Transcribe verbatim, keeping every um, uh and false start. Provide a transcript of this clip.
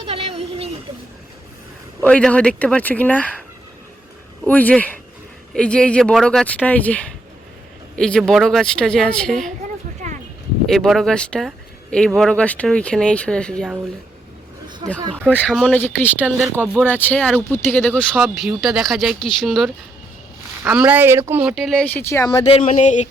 ওই দেখো, দেখতে পাচ্ছ কি না? ওই যে, এই যে, এই যে বড় গাছটা, এই যে, এই যে বড় গাছটা যে আছে, এই বড় গাছটা, এই বড় গাছটার ওইখানে এই সোজাসুজি আঙুলে দেখো। দেখো, সামনে যে খ্রিস্টানদের কব্বর আছে, আর উপর থেকে দেখো সব ভিউটা দেখা যায় কি সুন্দর। আমরা এরকম হোটেলে এসেছি, আমাদের মানে।